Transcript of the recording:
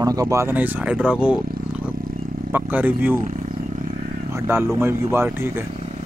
होने के बाद ना इस हाइड्रा को पक्का रिव्यू डाल लूँगा की बार, ठीक है।